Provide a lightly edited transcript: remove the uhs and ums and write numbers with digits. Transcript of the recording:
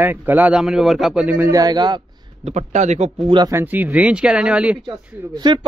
गला दामन में वर्क आपको मिल जाएगा। दुपट्टा देखो पूरा फैंसी। रेंज क्या रहने वाली है? सिर्फ।